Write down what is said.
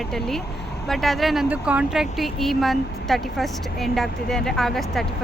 ಅಲ್ಲಿ. ಬಟ್ ಆದರೆ ನಂದು ಕಾಂಟ್ರಾಕ್ಟ್ ಈ ಮಂತ್ 31 ಎಂಡ್ ಆಗ್ತಿದೆ, ಅಂದರೆ ಆಗಸ್ಟ್ 31.